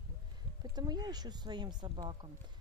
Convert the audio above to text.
Поэтому я ищу своим собакам.